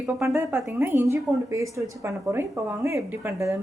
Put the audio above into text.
இப்போ பண்ணுறது பார்த்தீங்கன்னா இஞ்சி பூண்டு பேஸ்ட் வச்சு பண்ண போகிறோம். இப்போ வாங்க எப்படி பண்ணுறதுன்னு.